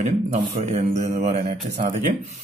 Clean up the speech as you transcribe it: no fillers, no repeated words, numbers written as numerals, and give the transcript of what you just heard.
നമുക്ക് എന്ത് എന്ന് പറയാനായിട്ട് സാധിക്കും?